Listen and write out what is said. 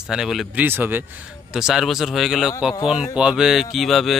স্থানে বলে ব্রিজ হবে। তো 4 বছর হয়ে গেল, কখন কবে কিভাবে?